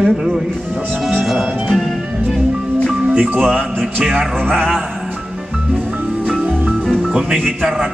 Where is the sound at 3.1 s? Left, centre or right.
Right.